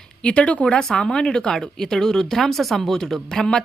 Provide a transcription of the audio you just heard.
ఇతడు కూడా సామాన్యుడు కాడు. ఇతడు రుద్రాంశ సంభూతుడు. బ్రహ్మ.